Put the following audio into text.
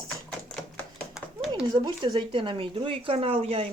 Ну і не забудьте зайти на мій другий канал. Я.